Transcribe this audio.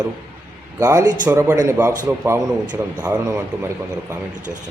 గాలి చొరబడని బాక్సులో పామును ఉంచడం దారుణం అంటూ మరికొందరు కామెంట్లు చేస్తున్నారు.